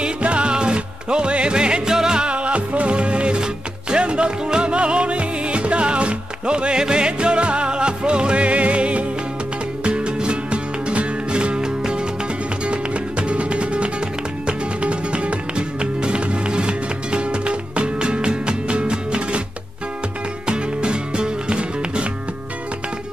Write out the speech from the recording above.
No debes llorar las flores, siendo tú la más bonita, no debes llorar las flores.